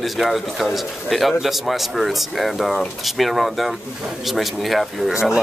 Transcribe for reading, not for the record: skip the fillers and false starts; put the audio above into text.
These guys because it uplifts my spirits, and just being around them just makes me happier.